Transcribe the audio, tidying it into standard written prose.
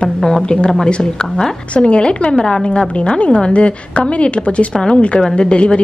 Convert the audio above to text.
பண்ணணும் அப்படிங்கிற மாதிரி சொல்லியிருக்காங்க. ஸோ நீங்கள் எலைட் மெம்பர் ஆனீங்க அப்படின்னா நீங்கள் வந்து கம்மி ரேட்டில் பர்ச்சேஸ் பண்ணாலும் உங்களுக்கு வந்து டெலிவரி.